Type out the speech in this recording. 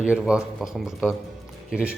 Yer var. Baxın burada giriş.